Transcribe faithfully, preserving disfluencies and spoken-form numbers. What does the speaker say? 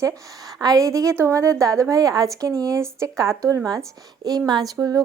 আর এদিকে তোমাদের দাদাভাই আজকে নিয়ে এসেছে কাতল মাছ। এই মাছগুলো।